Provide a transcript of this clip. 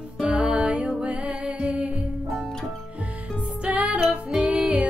Fly away. Instead of kneeling.